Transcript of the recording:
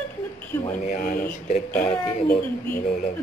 Mukhang may ano si Direk Cathy about Hello Love.